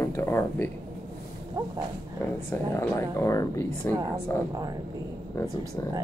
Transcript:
Into R&B. Okay. I was saying I like R&B singers. I love R&B. That's what I'm saying.